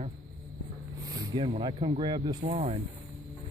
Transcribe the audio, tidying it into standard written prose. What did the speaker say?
But again, when I come grab this line,